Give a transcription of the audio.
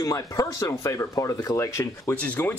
My personal favorite part of the collection, which is going